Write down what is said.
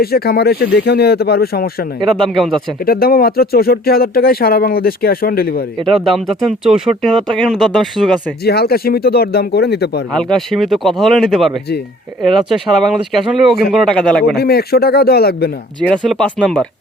এসে খামারে এসে দেখেও নিয়ে যেতে পারবে, সমস্যা নাই। এটার দাম কেমন যাচ্ছেন? এটার দামও মাত্র 64,000 টাকায়, সারা বাংলাদেশ cash on delivery. এটার দাম চাচ্ছেন 64,000 টাকা, এখন দরদামের সুযোগ আছে? জি, হালকা সীমিত দরদাম করে নিতে পারবে। হালকা সীমিত কথা হলে নিতে পারবে। জি। এটা হচ্ছে সারা বাংলাদেশ cash on delivery, অগ্রিম কোনো টাকা দেওয়া লাগবে না। অগ্রিম 100 টাকা দেওয়া লাগবে না। জি, এটা ছিল 5 নাম্বার।